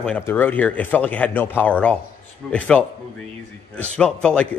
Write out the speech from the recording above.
Up the road here, it felt like it had no power at all. Smooth, it felt smooth and easy. Yeah. It felt like